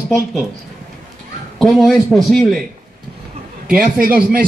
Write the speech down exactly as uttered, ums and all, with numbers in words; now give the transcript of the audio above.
Tontos. ¿Cómo es posible que hace dos meses